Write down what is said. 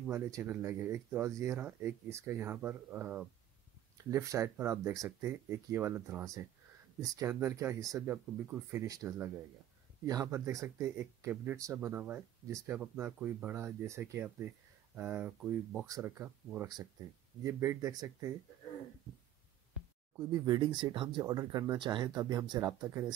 वाले चैनल लगे। एक दरवाज़ ये रहा, एक इसका यहाँ पर लेफ़्ट साइड पर आप देख सकते हैं एक ये वाला दरवाज़ है। इसके अंदर का हिस्सा भी आपको बिल्कुल फिनिश नजर लगेगा। यहाँ पर देख सकते हैं एक कैबिनेट सा बना हुआ है जिस पे आप अपना कोई बड़ा, जैसे कि आपने कोई बॉक्स रखा वो रख सकते हैं। ये बेड देख सकते हैं। कोई भी वेडिंग सेट हमसे ऑर्डर करना चाहे तभी हमसे राब्ता करें।